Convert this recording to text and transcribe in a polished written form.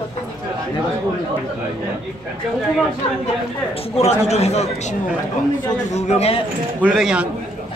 투고라도 좀 해서 심어. 소주 두 병에 골뱅이 한.